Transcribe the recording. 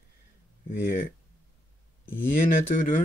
Weer hier naartoe doen.